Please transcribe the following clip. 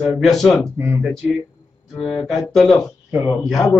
व्यसन, त्याची काय तलफ, ह्या.